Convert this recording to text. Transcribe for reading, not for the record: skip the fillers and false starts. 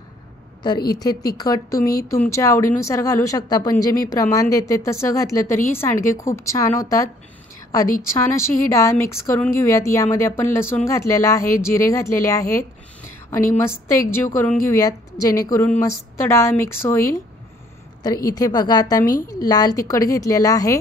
तर इथे तिखट तुम्ही तुमच्या आवडीनुसार घालू शकता, पण जे मी प्रमाण देते तसं घातलं तरीही सांडगे खूप छान होतात. आधी छान अशी ही डाळ मिक्स करून घेऊयात. यामध्ये आपण लसूण घातलेला आहे, जिरे घातलेले आहेत आणि मस्त एकजीव करून घेऊयात, जेणेकरून मस्त डाळ मिक्स होईल. तर इथे बघा, आता मी लाल तिखट घेतलेला आहे.